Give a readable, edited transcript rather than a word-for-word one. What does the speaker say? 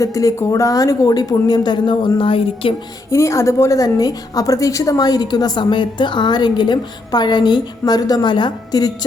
ജീവിതത്തിലെ കോടാനുകോടി പുണ്യം തരുന്ന ഒന്നായിരിക്കും. ഇനി അതുപോലെ തന്നെ അപ്രതീക്ഷിതമായിരിക്കുന്ന സമയത്ത് ആരെങ്കിലും പഴനി, മരുതമല,